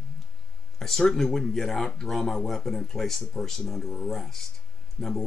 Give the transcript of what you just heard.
I certainly wouldn't get out, draw my weapon, and place the person under arrest. Number